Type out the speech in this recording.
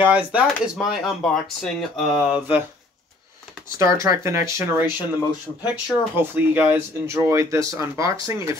Guys, that is my unboxing of Star Trek The Next Generation, the motion picture. Hopefully you guys enjoyed this unboxing. If